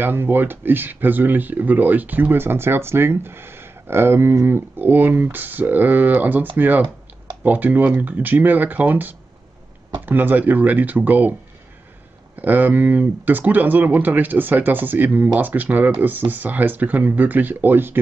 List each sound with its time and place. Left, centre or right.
0.0 s speech: right
12.4 s speech: right